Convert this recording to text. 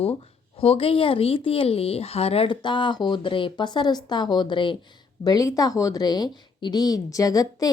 ಹೊಗೆಯ ರೀತಿಯಲ್ಲಿ ಹರಡ್ತಾ ಹೋದರೆ, ಪಸರಿಸ್ತಾ ಹೋದರೆ, ಬೆಳೀತಾ ಹೋದರೆ ಇಡೀ ಜಗತ್ತೇ.